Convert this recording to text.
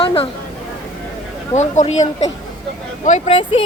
Ano? Walang kuryente. Hoy, Presi!